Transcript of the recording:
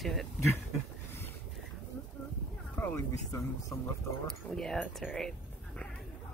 To it. Probably be some left over. Yeah, that's all right.